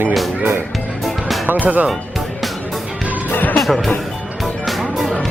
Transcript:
생겼는데 황 사장.